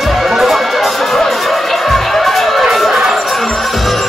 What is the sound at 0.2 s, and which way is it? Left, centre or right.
Music, centre.